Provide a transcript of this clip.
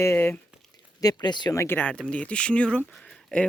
Depresyona girerdim diye düşünüyorum.